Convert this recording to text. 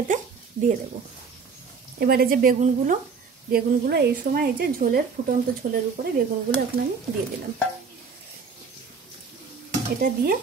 দিয়ে দেবো। এবারে যে বেগুনগুলো এই সময় এই যে ঝোলের ফুটন্ত ঝোলের উপরে বেগুনগুলো এখন আমি দিয়ে দিলাম। এটা দিয়ে।